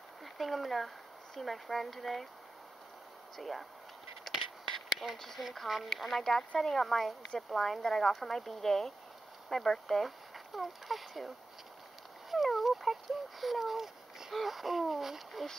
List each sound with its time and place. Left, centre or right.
0.2 s speech: centre
3.3 s speech: centre
4.3 s a sound: centre
5.1 s speech: centre